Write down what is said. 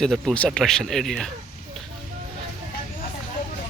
The tourist attraction area.